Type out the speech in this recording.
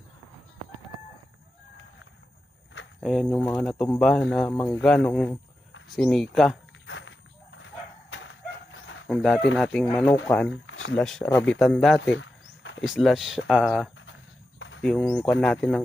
Ayan yung mga natumba na mangga nung sinika. Yung dati nating manukan slash rabitan dati slash yung kwan natin ng